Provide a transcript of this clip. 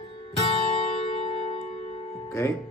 Ok.